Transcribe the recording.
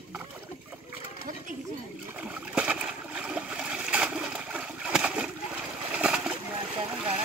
সত্যি কিছু। এখন।